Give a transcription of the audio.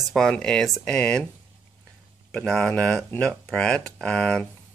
This one is in banana nut bread, and